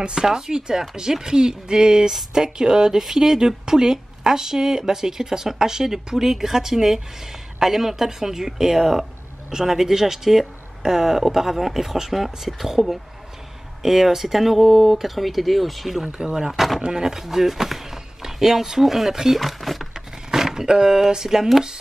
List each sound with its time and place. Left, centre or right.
0.0 s speech: right; by 12.7 s centre
13.8 s speech: centre
16.0 s speech: centre
16.5 s speech: centre
17.0 s speech: centre
19.4 s speech: centre
19.9 s speech: centre